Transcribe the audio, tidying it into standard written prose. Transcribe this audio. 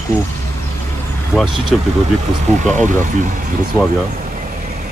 Właściciel tego obiektu spółka Odra Film z Wrocławia.